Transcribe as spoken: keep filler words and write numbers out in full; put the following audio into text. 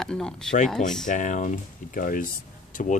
Notch, Breakpoint guys. Down, it goes towards.